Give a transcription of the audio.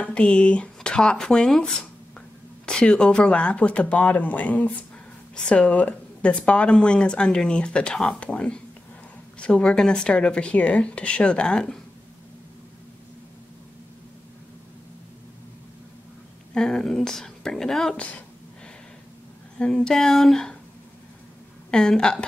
The top wings to overlap with the bottom wings. So this bottom wing is underneath the top one. So we're going to start over here to show that. And bring it out and down and up.